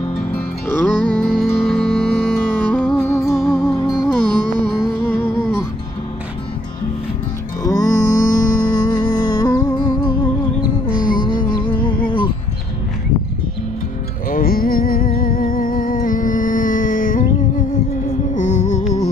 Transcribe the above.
Ooh. Ooh. Ooh.